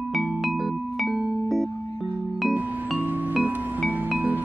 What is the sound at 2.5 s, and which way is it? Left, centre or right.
Music, right.